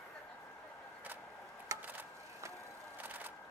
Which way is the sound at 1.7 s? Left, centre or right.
Right.